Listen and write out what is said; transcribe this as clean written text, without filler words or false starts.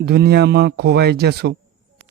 દુનિયામાં ખોવાઈ જશો.